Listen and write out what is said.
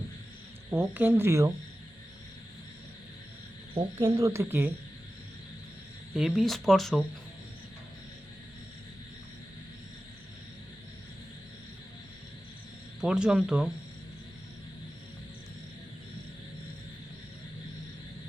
ও কেন্দ্র থেকে এবি স্পর্শক পর্যন্ত।